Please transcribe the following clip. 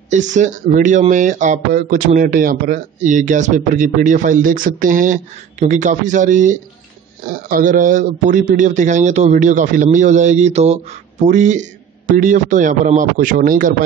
इस वीडियो में आप कुछ मिनट यहाँ पर ये गैस पेपर की PDF file देख सकते हैं, क्योंकि काफ़ी सारी अगर पूरी PDF दिखाएंगे तो वीडियो काफ़ी लंबी हो जाएगी, तो पूरी PDF तो यहाँ पर हम आपको शो नहीं कर पाएंगे।